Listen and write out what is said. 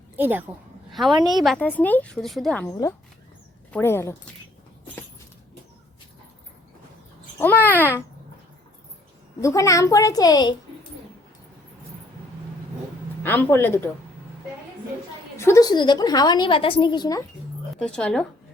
এই দেখো, হাওয়া নেই, বাতাস নেই, শুধু শুধু আমগুলো পড়ে গেল। ওমা, দুখানা আম পড়েছে, আম পড়লো দুটো, শুধু শুধু। দেখুন, হাওয়া নেই, বাতাস নেই, কিছু না। তো চলো।